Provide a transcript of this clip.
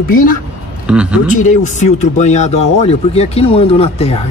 Turbina. Eu tirei o filtro banhado a óleo, porque aqui não ando na terra.